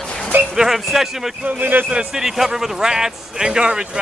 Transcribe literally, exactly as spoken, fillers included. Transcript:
Their obsession with cleanliness in a city covered with rats and garbage bags.